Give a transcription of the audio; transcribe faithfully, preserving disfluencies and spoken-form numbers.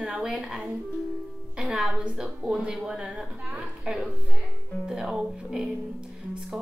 And I went in and I was the only one in it, like out of the all um, Scotland.